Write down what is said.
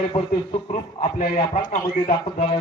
परंतु सुखरूप आपल्या या प्रांगणामध्ये दाखल झाला.